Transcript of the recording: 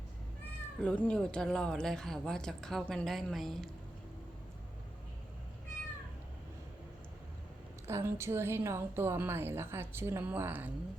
ลุ้นอยู่ตลอดเลยค่ะว่าจะเข้ากันได้ไหม ตั้งชื่อให้น้องตัวใหม่แล้วค่ะ ชื่อน้ำหวาน